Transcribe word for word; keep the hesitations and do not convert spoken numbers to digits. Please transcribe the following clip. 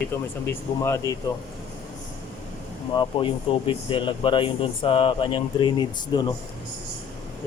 Dito may isang beses bumaha dito. Umapaw yung tubig dahil nagbara yun doon sa kanyang drainage doon, no?